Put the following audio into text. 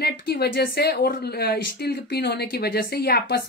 की वजह से और स्टील के पिन होने की वजह से ये आपस